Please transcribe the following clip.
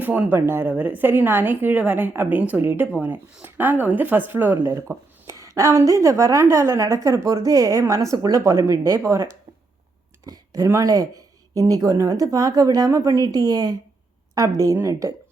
Phone பண்ணார் அவர். சரி நானே கீழே வரேன் அப்படின்னு சொல்லிட்டு போனேன். நாங்கள் வந்து ஃபஸ்ட் ஃப்ளோரில் இருக்கோம். நான் வந்து இந்த வராண்டாவில் நடக்கிற போகிறதே மனசுக்குள்ளே புலம்பிகிட்டே போகிறேன். பெருமாளே, இன்றைக்கி உன்னை வந்து பார்க்க விடாமல் பண்ணிட்டியே அப்படின்னுட்டு.